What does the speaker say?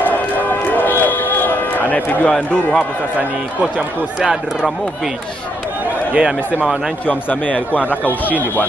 Anayepigiwa nduru hapo sasa ni kocha mkuu Sead Ramovic. Yeye amesema wananchi wamsamehe, alikuwa anataka ushindi bwana.